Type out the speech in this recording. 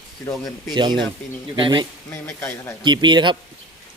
ซิโดเงินปีนี้นะปีนี้ อยู่ไกลไหม ไม่ไกลเท่าไหร่ กี่ปีแล้วครับ